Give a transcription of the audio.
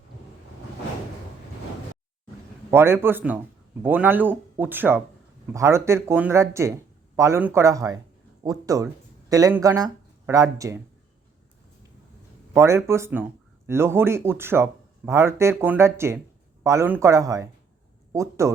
পরের প্রশ্ন, বোনালু উৎসব ভারতের কোন রাজ্যে পালন করা হয়? উত্তর, তেলেঙ্গানা রাজ্যে। পরের প্রশ্ন, লোহড়ি উৎসব ভারতের কোন রাজ্যে পালন করা হয়? উত্তর।